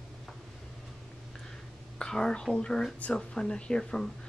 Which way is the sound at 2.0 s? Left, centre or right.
Centre.